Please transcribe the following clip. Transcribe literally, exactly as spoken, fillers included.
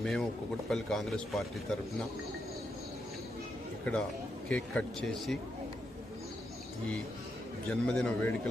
మేము కూకట్పల్లి కాంగ్రెస్ పార్టీ తరఫున ఇక్కడ కేక్ కట్ చేసి ఈ జన్మదిన వేడుకలు.